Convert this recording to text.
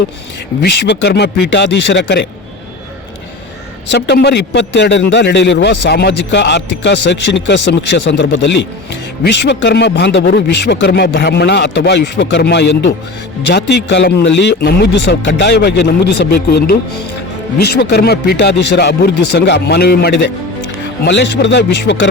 ವಿಶ್ವಕರ್ಮ ಪೀಠಾಧೀಶರ ಕರೆ. ಸೆಪ್ಟೆಂಬರ್ 22ರಿಂದ ನಡೆಯಲಿರುವ ಸಾಮಾಜಿಕ, ಆರ್ಥಿಕ, ಶೈಕ್ಷಣಿಕ ಸಮೀಕ್ಷೆ ಸಂದರ್ಭದಲ್ಲಿ ವಿಶ್ವಕರ್ಮ ಬಾಂಧವರು ವಿಶ್ವಕರ್ಮ ಬ್ರಾಹ್ಮಣ ಅಥವಾ ವಿಶ್ವಕರ್ಮ ಎಂದು ಜಾತಿ ಕಾಲಂನಲ್ಲಿ ಕಡ್ಡಾಯವಾಗಿ ನಮೂದಿಸಬೇಕು ಎಂದು ವಿಶ್ವಕರ್ಮ ಪೀಠಾಧೀಶರ ಅಭಿವೃದ್ಧಿ ಸಂಘ ಮನವಿ ಮಾಡಿದೆ. ಮಲ್ಲೇಶ್ವರದ ವಿಶ್ವಕರ್ಮ.